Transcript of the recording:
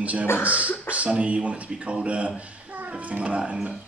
You know, when it's sunny, you want it to be colder, everything like that. And